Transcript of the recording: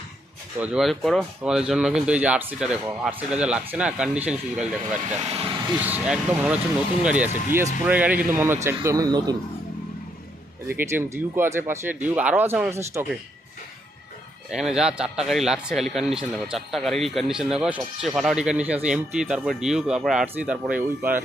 তো যোগাযোগ করো তোমাদের জন্য কিন্তু। এই যে আরসিটা দেখো, আরসিটা যা লাগছে না, কন্ডিশন শুধু খালি দেখো গাড়িটা, ইস, একদম মনে হচ্ছে নতুন গাড়ি আছে। BS4-এর গাড়ি কিন্তু মনে হচ্ছে একদম নতুন। এই যে কেটিএম ডিউকও আছে পাশে, ডিউক আরও আছে আমার কাছে স্টকে। এখানে যা চারটা গাড়ি লাগছে, খালি কন্ডিশন দেখো, চারটা গাড়িরই কন্ডিশন দেখো, সবচেয়ে ফাটাফাটি কন্ডিশন আছে এমটি, তারপরে ডিউক, তারপরে আরসি, তারপরে ওই।